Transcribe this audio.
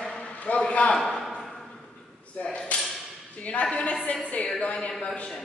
Robbie, come. Stay. So you're not doing a sit stay, you're going in motion.